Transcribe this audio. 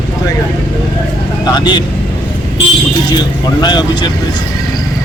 তাদের প্রতি যে অন্যায় অবিচার হয়েছে।